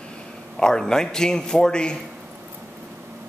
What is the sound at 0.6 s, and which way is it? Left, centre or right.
A man's voice, centre.